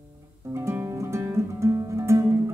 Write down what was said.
(no speech)